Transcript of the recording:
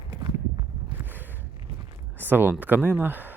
Салон тканина.